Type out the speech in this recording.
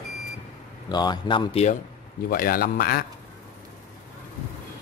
Rồi, 5 tiếng. Như vậy là 5 mã.